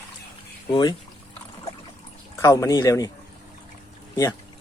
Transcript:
โอ้ย เข้ามานี่แล้วนี่ เนี่ย